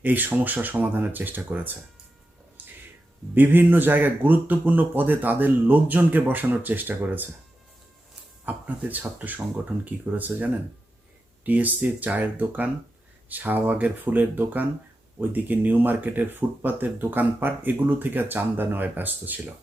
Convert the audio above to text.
এই সমস্যা সমাধানের চেষ্টা করেছে। বিভিন্ন জায়গায় গুরুত্বপূর্ণ পদে তাদের লোকজনকে বসানোর চেষ্টা করেছে। আপনাদের ছাত্র সংগঠন কি করেছে জানেন? টিএসসির চায়ের দোকান, শাহবাগের ফুলের দোকান, ওইদিকে নিউ মার্কেটের ফুটপাতের দোকানপাট, এগুলো থেকে চান্দা নেওয়ায় ব্যস্ত ছিল।